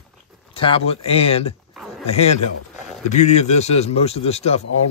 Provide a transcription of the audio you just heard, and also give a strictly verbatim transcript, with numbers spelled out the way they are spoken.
tablet and a handheld. The beauty of this is most of this stuff all